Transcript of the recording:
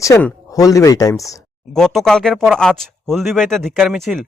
দেখছেন হলদিবাড়ি টাইমস। গতকালকের পর আজ হলদিবাড়িতে ধিক্কার মিছিল।